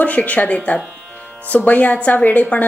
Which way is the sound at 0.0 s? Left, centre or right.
Left.